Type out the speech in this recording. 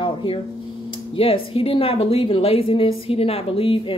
Out here. Yes, he did not believe in laziness. He did not believe in